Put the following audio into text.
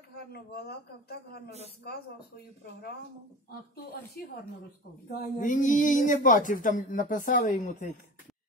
Так гарно балакав, так гарно розказував свою програму. А хто, а всі гарно розказують? Він її не бачив, там написали йому цей.